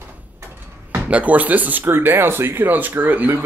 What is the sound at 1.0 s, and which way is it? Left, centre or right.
Speech, centre.